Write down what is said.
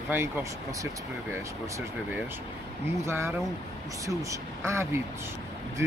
Vêm com os concertos para bebés, com os seus bebés, mudaram os seus hábitos.